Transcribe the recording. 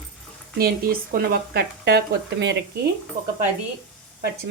నేను తీసుకున్న ఒక కట్ట కొత్తిమీరకి ఒక 10 పచ్చి.